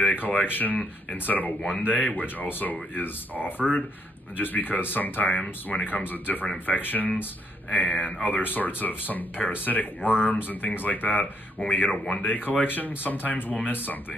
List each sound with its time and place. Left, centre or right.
0.0 s speech: left